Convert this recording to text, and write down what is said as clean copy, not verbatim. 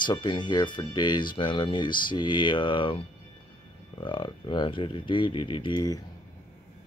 Up in here for days, man. Let me see.